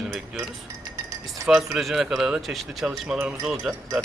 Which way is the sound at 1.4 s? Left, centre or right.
Centre.